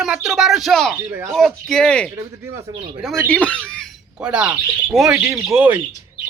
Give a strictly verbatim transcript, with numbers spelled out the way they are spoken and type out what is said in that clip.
মাত্র বারোশো। জি ভাই, আছে। ওকে। এটার ভিতরে ডিম আছে মনে হয়। এটা মধ্যে ডিম কয়টা? কই ডিম কই?